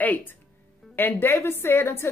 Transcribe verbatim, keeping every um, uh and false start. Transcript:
eight. And David said unto